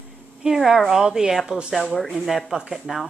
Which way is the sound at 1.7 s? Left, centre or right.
Centre.